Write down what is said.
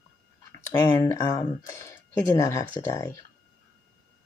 And he did not have to die.